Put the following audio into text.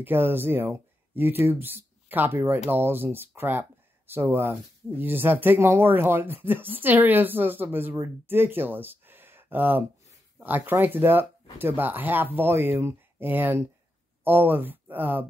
Because, you know, YouTube's copyright laws and crap. So you just have to take my word on it. The stereo system is ridiculous. I cranked it up to about half volume, and all of